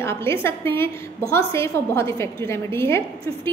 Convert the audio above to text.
आप ले सकते हैं। बहुत सेफ और बहुत इफेक्टिव रेमेडी है। 15।